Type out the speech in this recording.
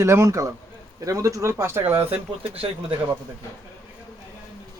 Lemon colour. এটার মধ্যে total 5টা কালার আছে। আমি প্রত্যেকটা শাড়ি খুলে দেখাবো আপনাদেরকে।